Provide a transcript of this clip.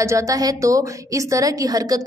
जाता है तो इस तरह की हरकत।